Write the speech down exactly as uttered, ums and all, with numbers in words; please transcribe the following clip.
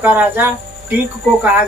का राजा टीक को कहा।